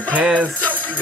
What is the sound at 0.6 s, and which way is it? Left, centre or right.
Music, left.